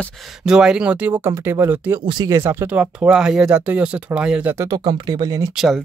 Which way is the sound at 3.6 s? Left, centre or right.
Right.